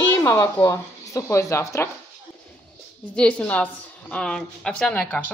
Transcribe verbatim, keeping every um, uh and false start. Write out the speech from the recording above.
И молоко. Сухой завтрак. Здесь у нас а, овсяная каша.